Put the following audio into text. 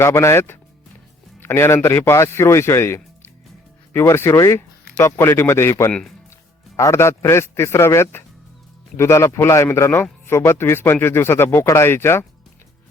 गाभण आहेत. आणि यानंतर ही पहा सिरोही शेळी, प्युअर सिरोही, टॉप क्वालिटीमध्ये. ही पण 8 दात फ्रेश, तिसरा वेत, दुधाला फुलं आहे मित्रांनो. सोबत 20-25 दिवसाचा बोकडा आहे हिच्या.